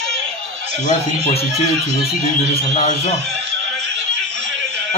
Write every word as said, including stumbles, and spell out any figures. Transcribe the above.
Tu vois, c'est une prostituée, tu refuses de lui donner son argent.